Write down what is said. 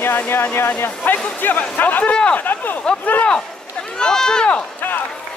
아니야. 팔꿈치가 자, 엎드려! 남북! 엎드려! 엎드려! 자.